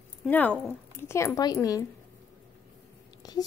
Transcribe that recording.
No, you can't bite me. He's